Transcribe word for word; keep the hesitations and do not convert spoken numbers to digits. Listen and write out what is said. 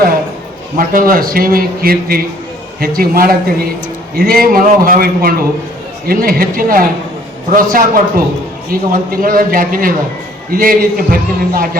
ಮಠದ ಸೇವೆ ಕೀರ್ತಿ ಹೆಚ್ಚಿಗೆ ಮಾಡತ್ತೀರಿ. ಇದೇ ಮನೋಭಾವ ಇಟ್ಕೊಂಡು ಇನ್ನೂ ಹೆಚ್ಚಿನ ಪ್ರೋತ್ಸಾಹ ಕೊಟ್ಟು, ಈಗ ಒಂದು ತಿಂಗಳ ಜಾತ್ರೆ ಅದ, ಇದೇ ರೀತಿ ಭಕ್ತಿಯಿಂದ ಆ.